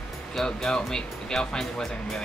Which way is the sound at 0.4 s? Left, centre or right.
Centre.